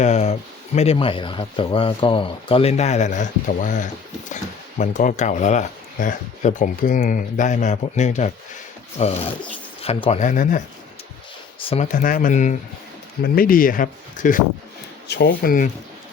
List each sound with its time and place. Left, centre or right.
0.0 s a sound: left
0.8 s speech: left
11.7 s speech: left